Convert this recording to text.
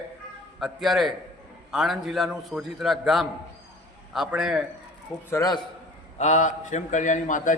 અત્યારે આણંદ જિલ્લાનું સોજિત્રા ગામ આપણે ખૂબ સરસ આ ક્ષેમ કલ્યાણી માતા.